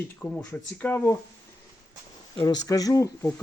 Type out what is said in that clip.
Кому що цікаво, розкажу, покажу.